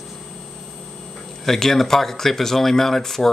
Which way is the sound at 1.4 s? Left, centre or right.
Centre.